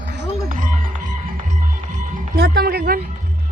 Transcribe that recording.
ধর তো আমাকে একবার।